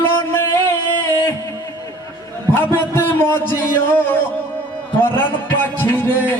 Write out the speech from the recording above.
মিলনে ভাবেতে মজিও পরাণ পাখি রে।